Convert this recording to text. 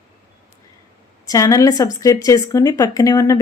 ఛానల్ని సబ్స్క్రైబ్ చేసుకుని పక్కనే ఉన్న